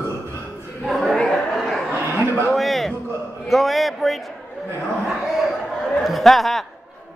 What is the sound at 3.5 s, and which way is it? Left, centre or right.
Speech, centre.